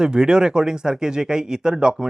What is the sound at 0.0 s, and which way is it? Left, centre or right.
Speech, centre.